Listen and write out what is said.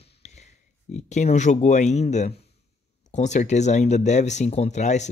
E quem não jogou ainda, com certeza ainda deve se encontrar esse